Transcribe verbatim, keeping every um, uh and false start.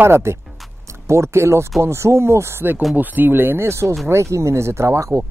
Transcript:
Prepárate, porque los consumos de combustible en esos regímenes de trabajo.